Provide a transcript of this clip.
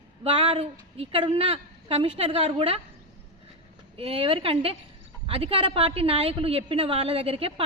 వారు ఇక్కడున్న కమిషనర్ గారు కూడా ఎవరికంటే అధికార పార్టీ నాయకులు చెప్పిన వాళ్ళ దగ్గరికే.